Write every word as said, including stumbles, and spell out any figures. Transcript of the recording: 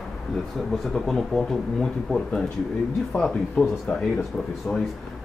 Você tocou num ponto muito importante. De fato, em todas as carreiras, profissões,